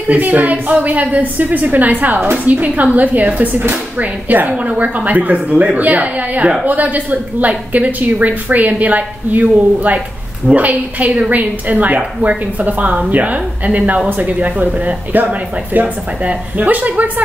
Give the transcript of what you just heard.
Be like, oh, we have this super, super nice house. You can come live here for super cheap rent if you want to work on my farm. Because of the labor. Yeah. Or they'll just like give it to you rent free and be like, you will like pay the rent and like working for the farm, you know? And then they'll also give you like a little bit of extra money for like food and stuff like that. Which like works out.